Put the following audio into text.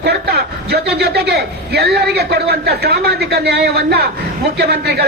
ಕೊಡ್ತಾ ಜೊತೆ ಜೊತೆಗೆ ಎಲ್ಲರಿಗೆ ಕೊಡುವಂತ ಸಾಮಾಜಿಕ ನ್ಯಾಯವನ್ನ ಮುಖ್ಯಮಂತ್ರಿಗಳು.